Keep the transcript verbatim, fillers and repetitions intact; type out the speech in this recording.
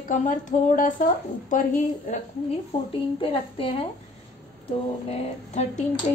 कमर थोड़ा सा ऊपर ही रखूँगी, फोर्टीन पे रखते हैं तो मैं थर्टीन पे।